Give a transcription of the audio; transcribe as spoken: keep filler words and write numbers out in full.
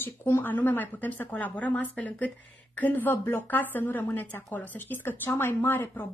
Și cum anume mai putem să colaborăm astfel încât când vă blocați să nu rămâneți acolo. Să știți că cea mai mare problemă